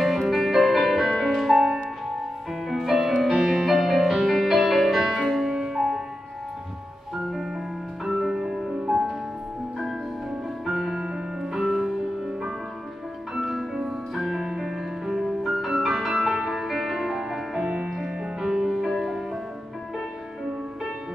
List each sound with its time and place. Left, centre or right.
0.0 s music: centre
8.0 s music: centre
10.6 s music: centre
17.6 s music: centre
17.8 s music: centre